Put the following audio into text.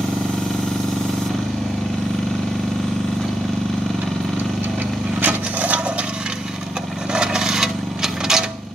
(no speech)